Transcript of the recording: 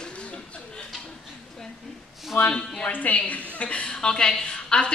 One more thing. Okay. After